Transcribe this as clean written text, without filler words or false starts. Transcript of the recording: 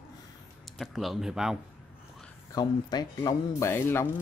Chất lượng thì bao, không tét lóng bể lóng.